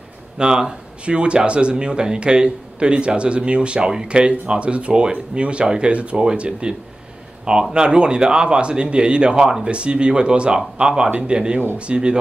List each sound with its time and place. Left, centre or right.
0.4 s speech: centre
7.7 s speech: centre